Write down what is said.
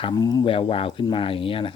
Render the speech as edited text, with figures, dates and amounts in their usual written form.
ค้ำแวววาวขึ้นมาอย่างเงี้ยนะ